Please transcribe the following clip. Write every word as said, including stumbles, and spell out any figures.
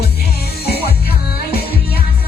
วดแขนปวดขายังมียา